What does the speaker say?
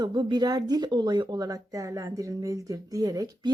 Birer dil olayı olarak değerlendirilmelidir diyerek.